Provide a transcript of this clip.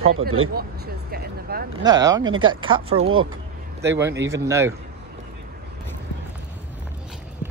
Probably. Watch us get in the van. No, I'm going to get Kat for a walk. They won't even know.